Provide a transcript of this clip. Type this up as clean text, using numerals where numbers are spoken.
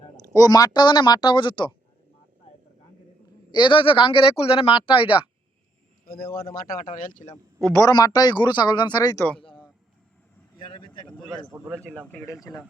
ও মাঠটা জানে, মাঠটা পর্যন্ত। এটা তো গাঙ্গের একুল জানে মাঠটা এটা। মাঠা মাঠা খেলছিলাম। ও বড় মাঠটাই গরু ছাগল জান সারাই তো। ফুটবল খেলছিলাম, ক্রিকেট খেলছিলাম।